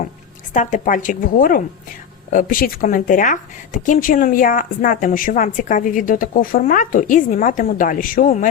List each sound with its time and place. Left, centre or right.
0.5 s a woman's voice: left